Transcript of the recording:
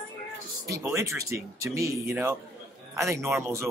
people interesting to me, you know. I think normal's